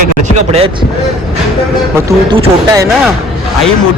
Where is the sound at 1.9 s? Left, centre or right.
Centre.